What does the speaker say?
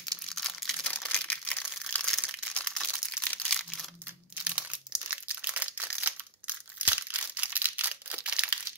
(no speech)